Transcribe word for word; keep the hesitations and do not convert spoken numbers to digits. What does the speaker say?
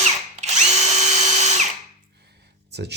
Це.